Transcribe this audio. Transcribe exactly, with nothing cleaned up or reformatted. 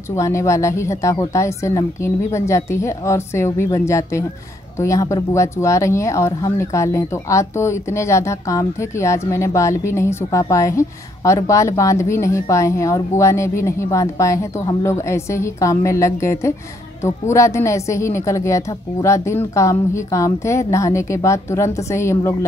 चुआने वाला ही हता होता है, इससे नमकीन भी बन जाती है और सेव भी बन जाते हैं। तो यहाँ पर बुआ चुआ रही हैं और हम निकाल रहे हैं। तो आज तो इतने ज़्यादा काम थे कि आज मैंने बाल भी नहीं सुखा पाए हैं और बाल बांध भी नहीं पाए हैं और बुआ ने भी नहीं बांध पाए हैं। तो हम लोग ऐसे ही काम में लग गए थे। तो पूरा दिन ऐसे ही निकल गया था, पूरा दिन काम ही काम थे। नहाने के बाद तुरंत से ही हम लोग।